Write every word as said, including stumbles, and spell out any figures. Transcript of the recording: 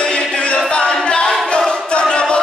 You do the fandango, Thunderbolt.